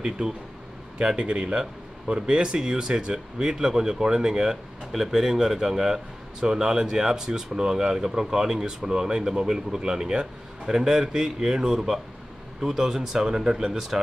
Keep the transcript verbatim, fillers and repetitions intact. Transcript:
Two கேட்டகரியில் ஒரு பேசிக் usage, வீட்டில் கொஞ்சம் குழந்தைங்க இல்லை பெரியவங்க இருக்காங்க, ஸோ நாலஞ்சு ஆப்ஸ் யூஸ் பண்ணுவாங்க, அதுக்கப்புறம் காலிங் யூஸ் பண்ணுவாங்கன்னா இந்த மொபைல் கொடுக்கலாம் நீங்கள். ரெண்டாயிரத்தி எழுநூறுபா, two thousand seven ஹண்ட்ரட்லேருந்து ஸ்டார்ட்.